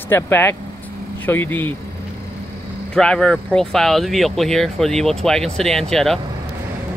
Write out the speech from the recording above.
Step back, show you the driver profile of the vehicle here for the Volkswagen Sedan Jetta.